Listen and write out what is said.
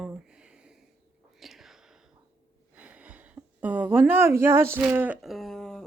Вона в'яже.